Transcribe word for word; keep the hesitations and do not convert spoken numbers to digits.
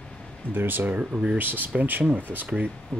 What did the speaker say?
There's a rear suspension with this great